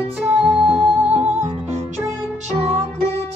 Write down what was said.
On. Drink chocolate.